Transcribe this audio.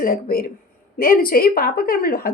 లేకపోయారు. నేను చేయి పాపకర్మలు.